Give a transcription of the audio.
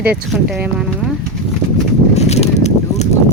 తెచ్చుకుంటామే మనము.